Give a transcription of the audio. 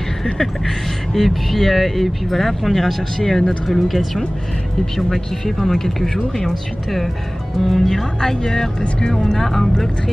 Et puis voilà, après on ira chercher notre location et puis on va kiffer pendant quelques jours et ensuite on ira ailleurs parce qu'on a un bloc.